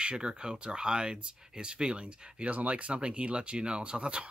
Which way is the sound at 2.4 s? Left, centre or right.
Right.